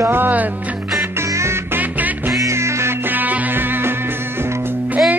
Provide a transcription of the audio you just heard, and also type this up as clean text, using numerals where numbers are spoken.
Gun.